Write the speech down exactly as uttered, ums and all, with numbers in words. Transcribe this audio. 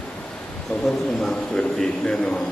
เราก็ต้องมาเกิดอีกแน่นอน